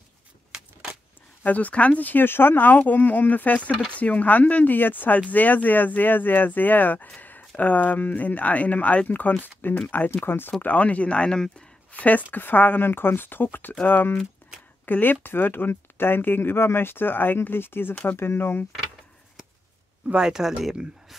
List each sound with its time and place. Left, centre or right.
0.5 s a sound: centre
1.4 s speech: left
10.1 s speech: left
10.6 s speech: left
11.9 s speech: left
20.2 s speech: centre